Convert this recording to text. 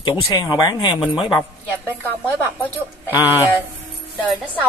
Chủ xe họ bán hay mình mới bọc? Dạ bên con mới bọc đó chú. Tại vì đời nó sau.